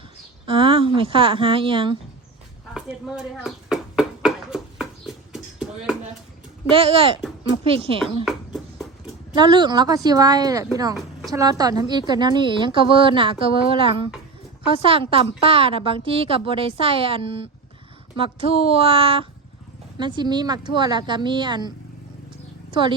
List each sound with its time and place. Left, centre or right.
0.4 s a woman's voice: centre
3.4 s a sound: centre
6.7 s a woman's voice: centre
8.2 s a sound: centre
9.3 s a woman's voice: centre
22.7 s a woman's voice: centre